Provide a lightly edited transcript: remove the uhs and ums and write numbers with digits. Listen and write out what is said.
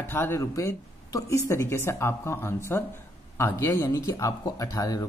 18 रुपये। तो इस तरीके से आपका आंसर आ गया, यानी कि आपको 18।